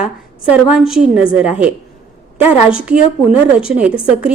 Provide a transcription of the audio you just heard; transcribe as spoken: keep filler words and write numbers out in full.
सर्वांची नजर आहे. त्या राजकीय पुनर्रचनेत सक्रिय.